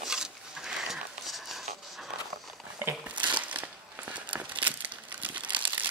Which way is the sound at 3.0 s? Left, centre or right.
Right.